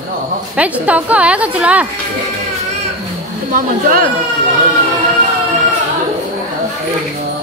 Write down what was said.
Peb tsis tos koj, koj tsis los. Mà mình chơi.